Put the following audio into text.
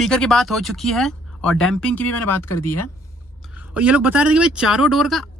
Speaker की बात हो चुकी है और डैम्पिंग की भी मैंने बात कर दी है। और ये लोग बता रहे थे कि भाई चारों डोर का